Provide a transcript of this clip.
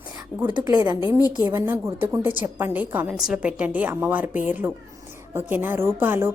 గుర్తుకు లేదండి. మీకు ఏమన్నా గుర్తుకుంటే చెప్పండి, కామెంట్స్లో పెట్టండి అమ్మవారి పేర్లు, ఓకేనా? రూపాలు.